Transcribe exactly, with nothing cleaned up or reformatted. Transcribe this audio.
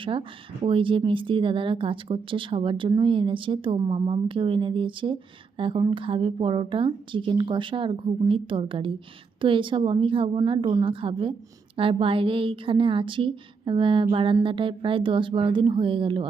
ওই যে মিস্ত্রি দাদারা কাজ করছে সবার জন্যই এনেছে, তো মামামকেও এনে দিয়েছে। এখন খাবে পরোটা, চিকেন কষা আর ঘুগনির তরকারি। তো এসব আমি খাবো না, ডোনা খাবে। আর বাইরে এইখানে আছি বারান্দাটায় প্রায় দশ বারো দিন হয়ে গেল।